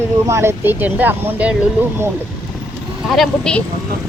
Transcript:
Lulu mall എത്തിയിട്ടുണ്ട്. അമ്മൂന്റെ ലുലു ഉണ്ട്. ആരാ കുട്ടി?